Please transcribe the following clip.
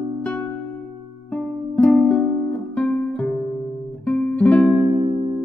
(no speech)